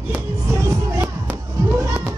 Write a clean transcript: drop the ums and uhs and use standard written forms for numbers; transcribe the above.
Земля! Ура!